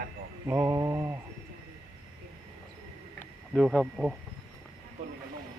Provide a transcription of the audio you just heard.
โอ้ ดูครับ โอ้ ต้นนี้ก็นุ่ม